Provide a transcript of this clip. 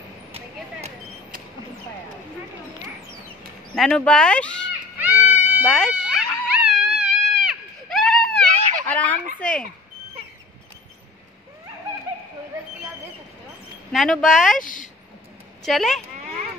नानू बस बस, आराम से। नानू बस चले।